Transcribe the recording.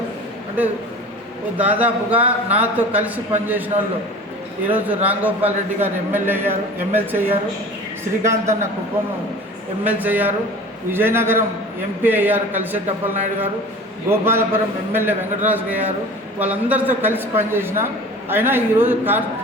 అంటే దాదాపుగా నాతో కలిసి పనిచేసిన వాళ్ళు ఈరోజు రాంగోపాల్ రెడ్డి గారు ఎమ్మెల్యే అయ్యారు, ఎమ్మెల్సీ అయ్యారు, శ్రీకాంత్ అన్న కుప్పం ఎమ్మెల్సీ అయ్యారు, విజయనగరం ఎంపీ అయ్యారు కలిశెట్టి అప్పలనాయుడు గారు, గోపాలపురం ఎమ్మెల్యే వెంకటరాజు అయ్యారు. వాళ్ళందరితో కలిసి పనిచేసిన అయినా ఈరోజు.